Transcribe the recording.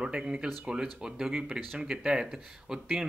Technical college औद्योगिक परीक्षण के तहत उत्तीर्ण।